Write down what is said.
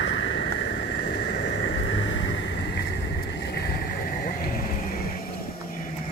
(no speech)